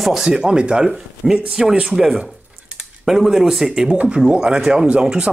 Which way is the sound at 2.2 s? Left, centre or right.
Centre.